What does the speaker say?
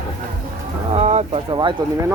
ปลาสวายตัวนี้แม่